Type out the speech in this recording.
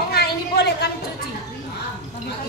Nah, ini boleh kami cuci.